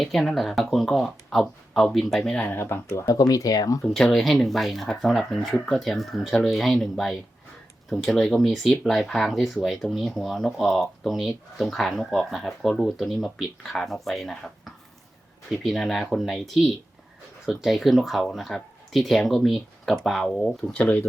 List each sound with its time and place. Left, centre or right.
0.0 s speech: centre
2.5 s speech: left
3.1 s speech: left
3.9 s speech: centre
20.2 s speech: centre